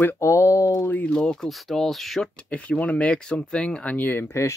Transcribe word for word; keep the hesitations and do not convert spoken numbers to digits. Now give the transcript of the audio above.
With all the local stores shut, if you want to make something and you're impatient